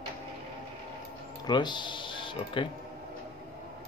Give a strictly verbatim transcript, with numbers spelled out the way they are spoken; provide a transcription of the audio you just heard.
Close, oke.